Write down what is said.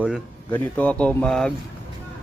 Ganito ako mag